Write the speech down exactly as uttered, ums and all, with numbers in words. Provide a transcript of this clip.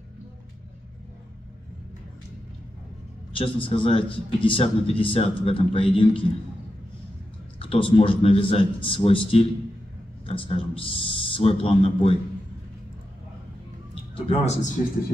Честно сказать, пятьдесят на пятьдесят в этом поединке. Кто сможет навязать свой стиль, так скажем, свой план на бой. To be honest, it's fifty.